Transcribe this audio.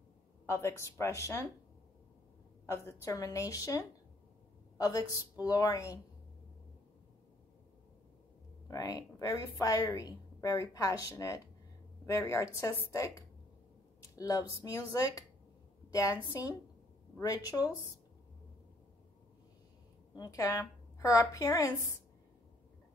of expression, of determination, of exploring, right? Very fiery, very passionate, very artistic, loves music, dancing, rituals. Okay. Her appearance